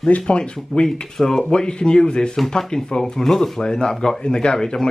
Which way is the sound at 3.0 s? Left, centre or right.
Centre.